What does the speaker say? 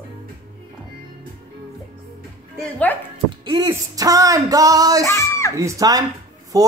5, 6. Did it work? It is time, guys! It is time for